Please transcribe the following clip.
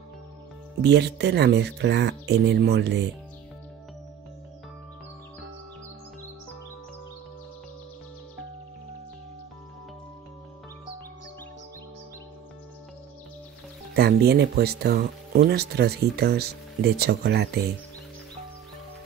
Vierte la mezcla en el molde. También he puesto unos trocitos de chocolate.